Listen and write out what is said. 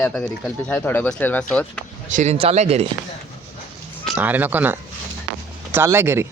आता घरी. कल्पेश आहे थोडा बसलेला माझ्यासोबत. शिरीन चाललाय घरी. अरे नको ना, चाललाय घरी.